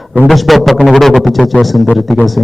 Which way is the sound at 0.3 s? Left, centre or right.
Centre.